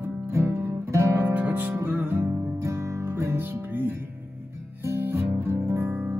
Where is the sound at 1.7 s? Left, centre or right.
Right.